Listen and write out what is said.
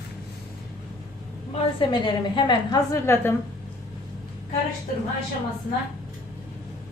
Malzemelerimi hemen hazırladım. Karıştırma aşamasına.